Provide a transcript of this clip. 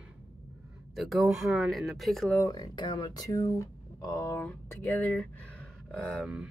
The Gohan and the Piccolo and Gamma 2 all together.